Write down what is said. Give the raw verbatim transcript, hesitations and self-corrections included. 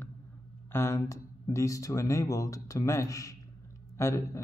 and these two enabled to mesh, add,